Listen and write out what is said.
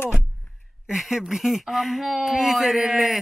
Amore. Peter e.